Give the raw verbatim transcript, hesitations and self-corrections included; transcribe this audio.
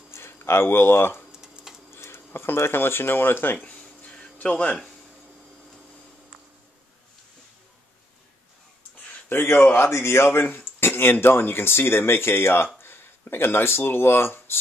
I will, uh, I'll come back and let you know what I think. Till then. There you go, out of the oven and done. You can see they make a, uh, make a nice little uh,